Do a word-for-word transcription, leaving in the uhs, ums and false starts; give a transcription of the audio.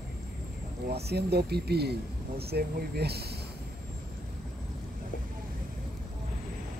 O haciendo pipí, no sé muy bien.